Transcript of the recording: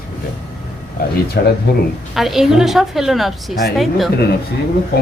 আর এছাড়া ধরুন, আর এগুলো সব ফেলোনপসিস, তাই হ্যাঁ, এগুলো তো? ফেলোনপসিস, এগুলো।